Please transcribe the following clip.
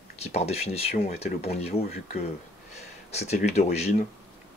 Qui par définition était le bon niveau vu que c'était l'huile d'origine.